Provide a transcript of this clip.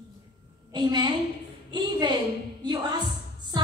Amen? Even you ask.